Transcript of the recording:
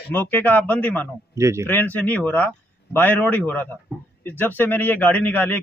मौके का आप बंद ही मानो, जी जी। ट्रेन से नहीं हो रहा, बाय रोड ही हो रहा था। जब से मैंने ये गाड़ी निकाली।